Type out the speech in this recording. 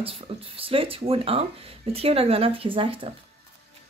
Het sluit gewoon aan met hetgeen wat ik daarnet gezegd heb.